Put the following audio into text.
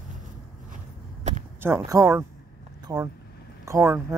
Something corn, corn, corn.